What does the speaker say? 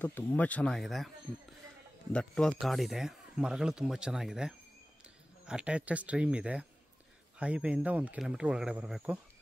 ತುಂಬ ಚೆನ್ನಾಗಿದೆ, ದಟ್ಟವಾದ ಕಾಡಿದೆ, ಮರಗಳು ತುಂಬ ಚೆನ್ನಾಗಿದೆ, ಅಟ್ಯಾಚ್ ಸ್ಟ್ರೀಮ್ ಇದೆ. ಹೈವೇಯಿಂದ 1 ಕಿಲೋಮೀಟ್ರ್ ಒಳಗಡೆ ಬರಬೇಕು.